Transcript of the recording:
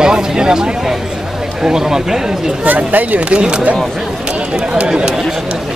Jugó con Román Pérez. Saltá y le metió un.